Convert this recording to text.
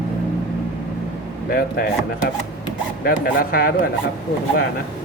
แล้วแต่นะครับ แล้วแต่ราคาด้วยแหละครับพูดถึงว่านะ